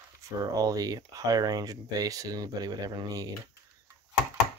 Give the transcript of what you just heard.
For all the high range and bass that anybody would ever need.